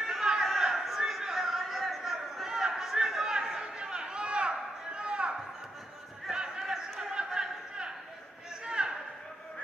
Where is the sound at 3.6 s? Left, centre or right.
Right.